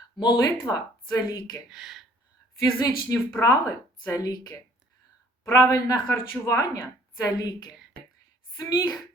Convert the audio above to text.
Молитва – це ліки. Фізичні вправи – це ліки. Правильне харчування – це ліки. Сміх.